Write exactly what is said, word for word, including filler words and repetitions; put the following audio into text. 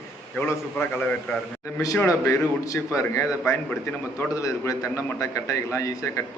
எவ்வளோ சூப்பராக களை வெட்டுறாருன்னு. இந்த மிஷினோட பேர் உட்சிப்பாருங்க. இதை பயன்படுத்தி நம்ம தோட்டத்தில் இருக்கக்கூடிய தென்னை மட்டை கட்டைகள்லாம் ஈஸியாக கட்.